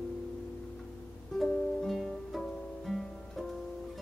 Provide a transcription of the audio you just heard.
(no speech)